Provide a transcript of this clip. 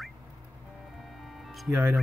Key item.